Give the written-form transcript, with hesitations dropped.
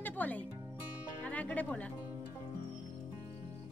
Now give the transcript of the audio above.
ಪೋಲೆ ಆ ಬ್ಯಾಗ್ ಪೋಲ.